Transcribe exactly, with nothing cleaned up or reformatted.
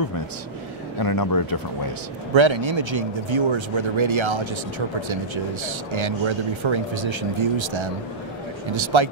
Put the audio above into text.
Improvements in a number of different ways. Brad, in imaging, the viewer is where the radiologist interprets images and where the referring physician views them. And despite